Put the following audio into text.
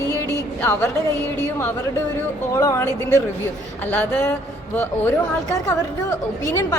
അവരുടെ കയ്യടിയും അവരുടെ ഒരു ഓളമാണ് ഇതിന്റെ റിവ്യൂ. അല്ലാതെ ഓരോ ആൾക്കാർക്ക് അവരുടെ ഒപ്പീനിയൻ.